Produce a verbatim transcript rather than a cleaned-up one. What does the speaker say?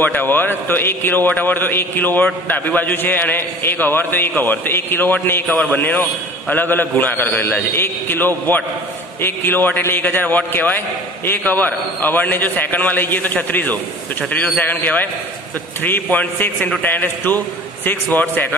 Watt hour તો એક kilo watt hour તો એક કિલો વોટ ડાબી બાજુ છે અને એક અવર તો એક અવર, તો એક કિલો વોટ ને એક અવર બંનેનો અલગ અલગ ગુણાકાર કરેલા છે. એક કિલો વોટ, એક કિલો વોટ એટલે એક હજાર વોટ કહેવાય. એક અવર, અવરને જો સેકન્ડમાં લઈ જઈએ તો છત્રીસો, તો છત્રીસો સેકન્ડ કહેવાય. તો three point six into ten raise to six watt second.